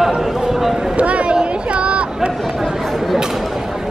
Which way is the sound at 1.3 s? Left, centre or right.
Right.